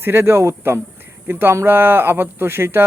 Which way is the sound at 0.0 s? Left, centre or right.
Right.